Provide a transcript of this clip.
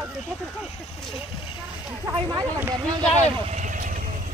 आई माझ्या.